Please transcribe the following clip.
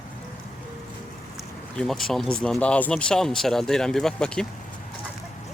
Yumak şu an hızlandı. Ağzına bir şey almış herhalde. İrem, bir bak bakayım.